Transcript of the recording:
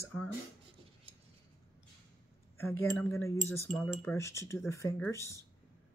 Arm. Again, I'm going to use a smaller brush to do the fingers.